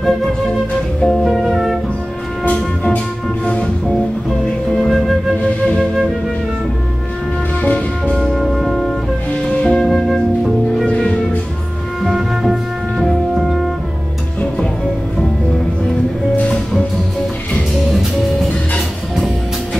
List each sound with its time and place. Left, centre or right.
1.0 s music: centre
2.4 s music: centre
4.8 s music: centre
8.2 s music: centre
9.6 s flute: centre
13.4 s music: centre